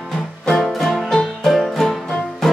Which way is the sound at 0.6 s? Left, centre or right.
Centre.